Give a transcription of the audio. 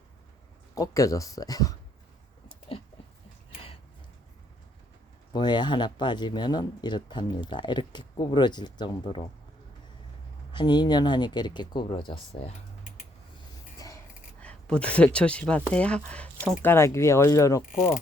꺾여졌어요. 뭐에 하나 빠지면은 이렇답니다. 이렇게 구부러질 정도로 한 2년 하니까 이렇게 구부러졌어요. 모두들 조심하세요. 손가락 위에 올려놓고.